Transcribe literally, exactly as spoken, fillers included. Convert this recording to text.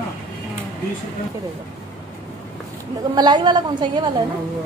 बीस रुपये। मलाई वाला कौन सा, ये वाला है ना?